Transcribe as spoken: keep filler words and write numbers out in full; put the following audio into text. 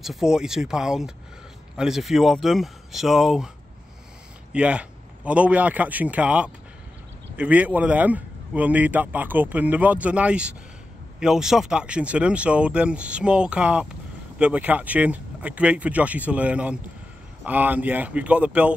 To forty-two pound, and there's a few of them. So yeah, although we are catching carp, if we hit one of them, we'll need that back up. And the rods are nice, you know, soft action to them, so them small carp that we're catching are great for Joshy to learn on. And yeah, we've got the belt.